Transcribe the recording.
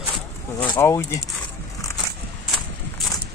Audi.